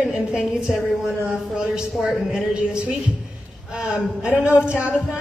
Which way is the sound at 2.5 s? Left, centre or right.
Right.